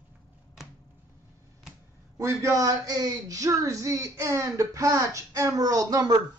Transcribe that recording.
We've got a jersey and patch emerald numbered